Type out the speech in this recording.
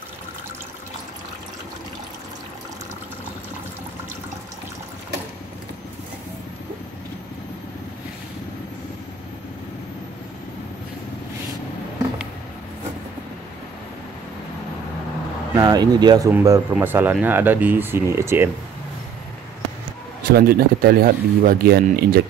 Nah, ini dia sumber permasalahannya ada di sini, ECM. Selanjutnya kita lihat di bagian injektor.